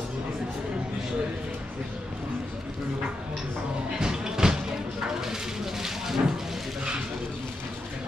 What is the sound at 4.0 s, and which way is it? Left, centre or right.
Music, centre.